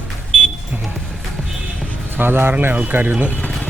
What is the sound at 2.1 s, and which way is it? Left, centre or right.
Speech, right.